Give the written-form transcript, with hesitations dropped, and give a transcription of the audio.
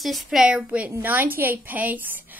This player with 98 pace.